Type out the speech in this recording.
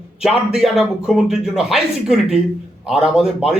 চারদিকে একটা মুখ্যমন্ত্রীর জন্য হাই সিকিউরিটি, আর আমাদের বাড়ি।